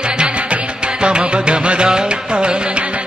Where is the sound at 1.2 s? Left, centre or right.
Right.